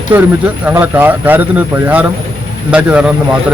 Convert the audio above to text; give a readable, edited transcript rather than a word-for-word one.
ഒരുമിച്ച് ഞങ്ങളെ കാര്യത്തിനൊരു പരിഹാരം ഉണ്ടാക്കി തരണമെന്ന് മാത്രമേ.